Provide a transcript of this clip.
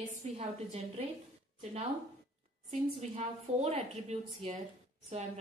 S we have to generate. So now since we have 4 attributes here, so I am